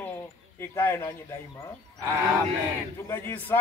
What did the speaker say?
Ikae nanyi daima. Amen. Mchungaji.